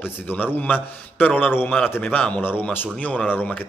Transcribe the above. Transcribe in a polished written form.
Di Donnarumma, però la Roma la temevamo, la Roma sorniona, la Roma che